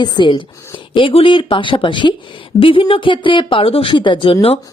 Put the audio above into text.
Shield. এগুলির পাশাপাশি বিভিন্ন ক্ষেত্রে পারদর্শিতার জন্য।